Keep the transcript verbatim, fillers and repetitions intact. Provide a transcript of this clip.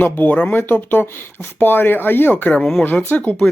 Наборами, тобто в парі, а є окремо, можна це купити.